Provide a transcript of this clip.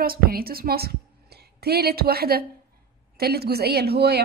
Supraspinatus muscle. تالت واحدة، تالت جزئية اللي هو.